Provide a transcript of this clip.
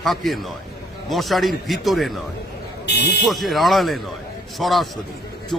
ফাঁকে নয়, মশারির ভিতরে নয়, মুখোশের আড়ালে নয়, সরাসরি।